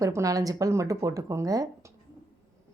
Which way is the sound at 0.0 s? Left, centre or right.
Right.